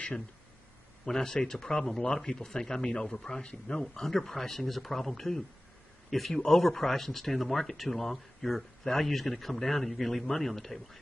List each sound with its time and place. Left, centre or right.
1.0 s speech: centre
3.9 s speech: centre